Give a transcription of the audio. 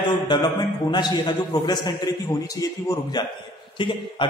जो डेवलपमेंट होना चाहिए था, जो प्रोग्रेस कंट्री की होनी चाहिए थी, वो रुक जाती है, ठीक है।